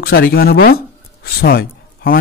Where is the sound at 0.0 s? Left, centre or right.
Left.